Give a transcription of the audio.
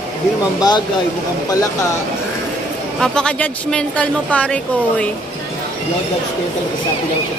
Hindi naman bagay, mukhang palaka. Napaka-judgmental mo, pare ko. Hindi ako judgmental, nagsasabi lang.